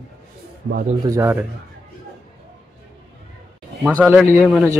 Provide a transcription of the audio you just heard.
बादल तो जा रहे हैं। मसाले लिए मैंने।